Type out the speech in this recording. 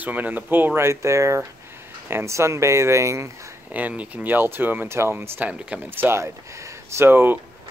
Swimming in the pool right there and sunbathing, and you can yell to them and tell them it's time to come inside. So.